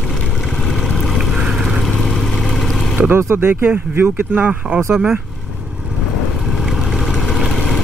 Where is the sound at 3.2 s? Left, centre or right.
Right.